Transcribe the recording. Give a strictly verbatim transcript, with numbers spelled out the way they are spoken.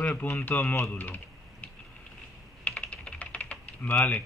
Punto módulo. Vale.